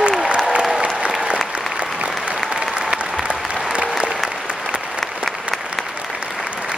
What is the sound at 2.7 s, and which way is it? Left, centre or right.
Applause, right.